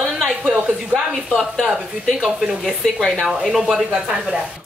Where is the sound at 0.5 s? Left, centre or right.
Right.